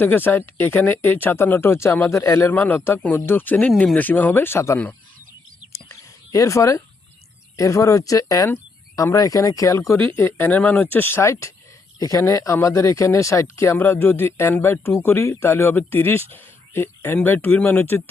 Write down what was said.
থেকে 60। এখানে এই 57টা হচ্ছে আমাদের এল এর মান, অর্থাৎ মধ্য শ্রেণীর নিম্নসীমা হবে 57। এরপরে হচ্ছে এন। আমরা এখানে খেয়াল করি, এই এন এর মান হচ্ছে 60। এখানে আমাদের এখানে 60কে আমরা যদি N by two করি, তাহলে হবে 30। এই N by two এর মান হচ্ছে।